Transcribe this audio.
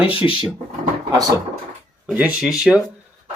आणि शिष्य असं, म्हणजे शिष्य.